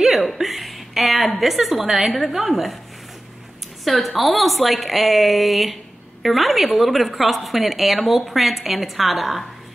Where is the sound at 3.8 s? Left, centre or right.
Centre.